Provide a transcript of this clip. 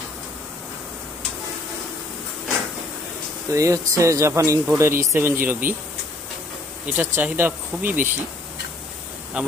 তো এই হচ্ছে জাপান ইম্পোর্টের E70B। এটার চাহিদা খুবই বেশি।